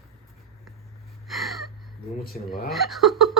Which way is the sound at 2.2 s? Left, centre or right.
Left.